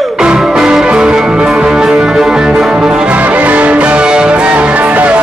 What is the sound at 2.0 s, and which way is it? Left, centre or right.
Music, centre.